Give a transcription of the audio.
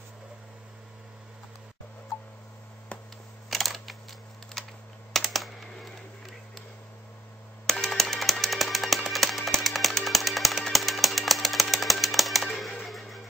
(no speech)